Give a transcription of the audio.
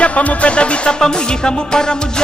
జపము పెదవి తపము ఇహము పరము.